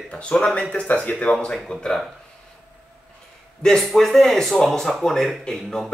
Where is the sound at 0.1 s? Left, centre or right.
Centre.